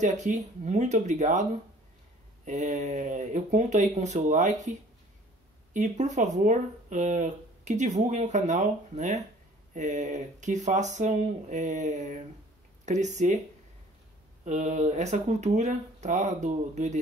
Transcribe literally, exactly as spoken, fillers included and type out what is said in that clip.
Até aqui, muito obrigado. É, eu conto aí com o seu like e, por favor, uh, que divulguem o canal, né? É, que façam é, crescer uh, essa cultura, tá? Do, do E D.